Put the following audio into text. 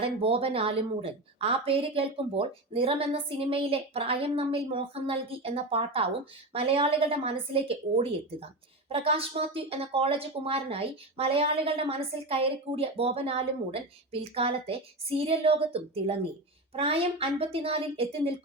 നടൻ ബോബൻ ആലുംമൂടൻ. ആ പേര് കേൾക്കുമ്പോൾ നിറം എന്ന സിനിമയിലെ പ്രായം നമ്മിൽ മോഹം നൽകി എന്ന പാട്ടാവും മലയാളികളുടെ മനസ്സിലേക്ക് ഓടിയെത്തുക. പ്രകാശ് മാത്യു എന്ന കോളേജ് കുമാരനായി മലയാളികളുടെ മനസ്സിൽ കയറിക്കൂടിയ ബോബൻ ആലുംമൂടൻ പിൽക്കാലത്തെ സീരിയൽ ലോകത്തും തിളങ്ങി. പ്രായം 54-ൽ എത്തി നിൽക്കും.